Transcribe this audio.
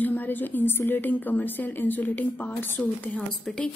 हमारे जो insulating commercial insulating parts जो होते हैं उस पर, ठीक।